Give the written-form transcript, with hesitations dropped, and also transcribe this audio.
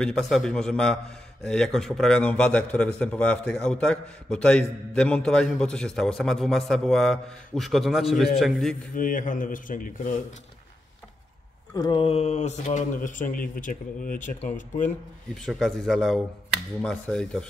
Nie pasował, być może ma jakąś poprawianą wadę, która występowała w tych autach, bo tutaj demontowaliśmy, bo co się stało? Sama dwumasa była uszkodzona, czy wysprzęglik? Wyjechany wysprzęglik. Rozwalony wysprzęglik, wycieknął już płyn. I przy okazji zalał dwumasę i to